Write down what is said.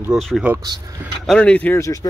Grocery hooks. Underneath here is your spare.